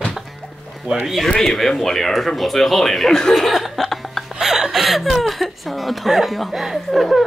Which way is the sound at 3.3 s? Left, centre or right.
Centre.